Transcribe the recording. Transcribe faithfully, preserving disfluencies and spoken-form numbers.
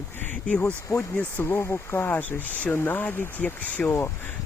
І Господнє Слово каже, що навіть якщо